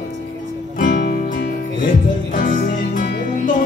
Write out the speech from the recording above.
Despertás en un mundo.